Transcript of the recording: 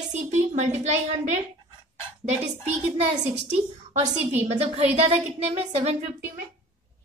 CP multiply 100, that is P कितना है 60 और CP मतलब खरीदा था कितने में, 750 में।